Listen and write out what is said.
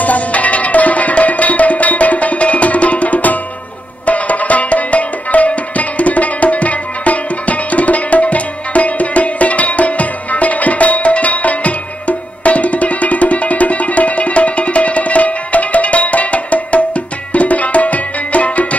(no speech)